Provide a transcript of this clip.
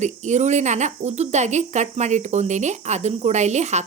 ಈರುಳ್ಳಿ ನಾನು ಉದ್ದುದ್ದಾಗಿ ಕಟ್ ಮಾಡಿ ಇಟ್ಕೊಂಡೀನಿ, ಅದನ್ನು ಕೂಡ ಇಲ್ಲಿ.